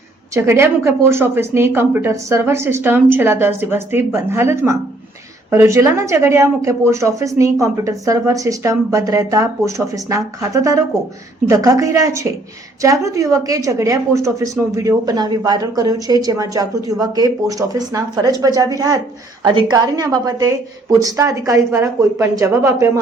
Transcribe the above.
ઝઘડિયા મુખ્ય પોસ્ટ ઓફિસની computer server system છેલ્લા 10 દિવસથી બંધ હાલતમાં. ભરૂચ જિલ્લાના ઝઘડિયા મુખ્ય પોસ્ટ ઓફિસની computer server system બંધ રહેતા પોસ્ટ ઓફિસના ખાતાધારકો ધક્કા ખાઈ રહ્યા છે. જાગૃત યુવકે ઝઘડિયા પોસ્ટ ઓફિસનો વિડીયો બનાવી વાયરલ કર્યો છે, જેમાં જાગૃત યુવકે પોસ્ટ ઓફિસના ફરજ બજાવી રહ્યા અધિકારીને આ બાબતે પૂછતા અધિકારી દ્વારા કોઈ પણ જવાબ આપવામાં.